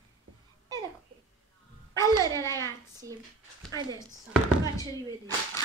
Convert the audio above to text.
Ed ecco qui. Allora ragazzi, adesso vi faccio rivedere.